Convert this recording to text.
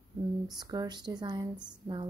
Skirts designs. Now.